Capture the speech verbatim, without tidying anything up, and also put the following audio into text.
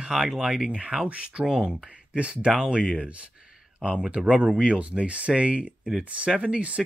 Highlighting how strong this dolly is um, with the rubber wheels. And they say it's seventy-six.